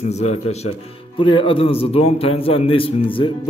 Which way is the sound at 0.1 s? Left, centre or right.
Left.